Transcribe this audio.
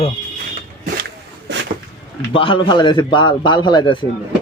বাল ফালাইতেছে, বাল বাল ফালাইতেছে।